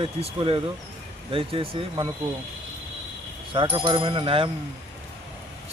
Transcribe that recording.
తీసుకోలేదు. దయచేసి మనకు శాఖపరమైన న్యాయం.